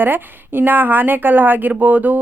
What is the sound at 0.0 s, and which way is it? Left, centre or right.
A woman's voice, right.